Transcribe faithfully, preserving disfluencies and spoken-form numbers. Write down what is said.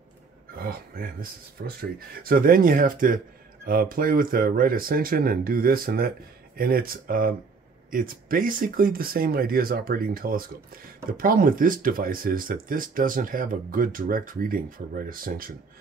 Oh man, this is frustrating. So then you have to uh, play with the right ascension and do this and that. And it's, um, it's basically the same idea as operating telescope. The problem with this device is that this doesn't have a good direct reading for right ascension.